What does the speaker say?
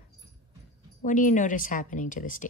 What do you notice happening to the stage?